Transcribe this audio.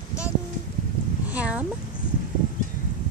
Ham.